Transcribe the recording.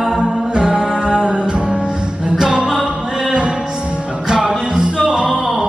Like all my plans are carved in stone.